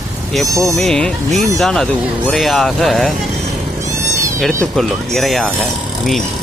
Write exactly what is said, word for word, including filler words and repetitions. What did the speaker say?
எப்போவுமே மீன் தான் அது உரையாக எடுத்துக்கொள்ளும், இரையாக மீன்.